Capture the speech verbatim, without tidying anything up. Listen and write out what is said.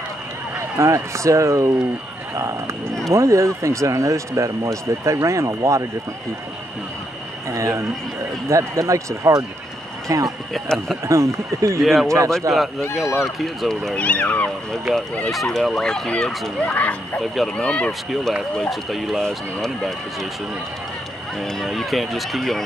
All right, so um, one of the other things that I noticed about them was that they ran a lot of different people. Mm-hmm. And yeah. uh, that, that makes it hard to count yeah. on, on who you're going to try to yeah, well, they've stop. got they've got a lot of kids over there, you know. Uh, they've got they suit out a lot of kids, and, and they've got a number of skilled athletes that they utilize in the running back position, and, and uh, you can't just key on